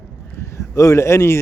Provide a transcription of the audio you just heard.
Öyle en iyi.